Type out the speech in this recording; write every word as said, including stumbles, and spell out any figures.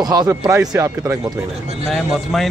ख़ास प्राइस से आप कितना मुतमईन है? मैं मुतमईन।